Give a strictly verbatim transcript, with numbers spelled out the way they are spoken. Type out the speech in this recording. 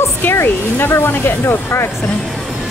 Scary. You never want to get into a car accident.